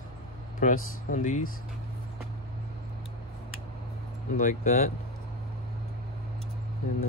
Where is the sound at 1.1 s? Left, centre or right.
Left.